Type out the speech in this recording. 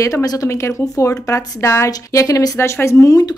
Mas eu também quero conforto, praticidade. E aqui na minha cidade faz muito